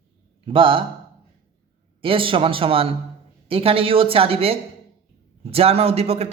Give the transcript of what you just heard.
বা এস সমান সমান, এখানে ইউ হচ্ছে আদিবেগ, যার মান উদ্দীপকের।